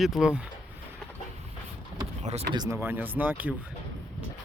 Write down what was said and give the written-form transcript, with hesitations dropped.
Світло, розпізнавання знаків.